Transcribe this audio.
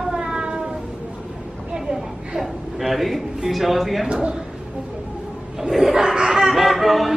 Ready? Can you show us again? Okay. Welcome.